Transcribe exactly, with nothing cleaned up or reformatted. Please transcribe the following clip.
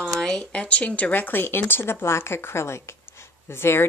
By etching directly into the black acrylic. Very